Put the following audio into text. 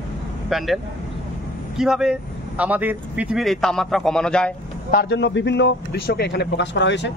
প্যান্ডেল। কিভাবে আমাদের পৃথিবীর এই তাপমাত্রা কমানো যায় তার জন্য বিভিন্ন দৃশ্যকে এখানে প্রকাশ করা হয়েছে।